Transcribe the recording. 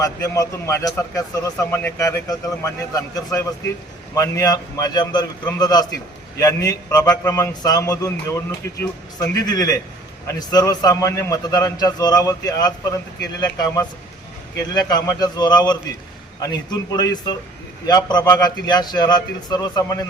माध्यमातून माझ्यासारख्या सर्वसामान्य कार्यकर्त्याला माननीय जानकर साहेब असतील, माननीय माजी आमदार विक्रमदादा असतील, यांनी प्रभाग क्रमांक 6मधून निवडणुकीची संधी दिलेली आहे आणि सर्वसामान्य मतदारांच्या जोरावरती, आजपर्यंत केलेल्या कामाच्या जोरावरती आणि इथून पुढेही या प्रभागातील, या शहरातील सर्वसामान्य.